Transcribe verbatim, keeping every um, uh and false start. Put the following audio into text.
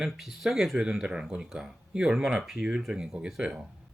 비싸게 줘야 된다는 거니까 이게 얼마나 비효율적인 거겠어요.